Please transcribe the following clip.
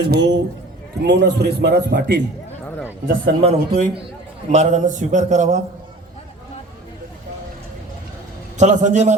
भाऊ किंबहुना सुरेश महाराज पाटील यांचा सन्मान होतोय, महाराजांना स्वीकार करावा. चला संजय महाराज.